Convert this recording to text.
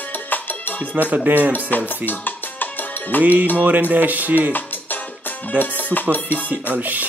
It's not a damn selfie. Way more than that shit. That superficial.